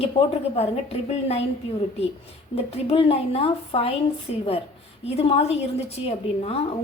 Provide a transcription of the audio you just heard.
இங்கே போட்டிருக்கு பாருங்கள், 999 பியூரிட்டி. இந்த 999னா ஃபைன் சில்வர். இது மாதிரி இருந்துச்சு அப்படின்னா.